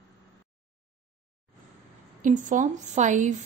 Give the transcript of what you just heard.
In Form 5,